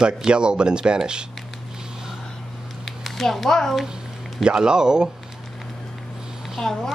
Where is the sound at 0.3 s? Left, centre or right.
Right.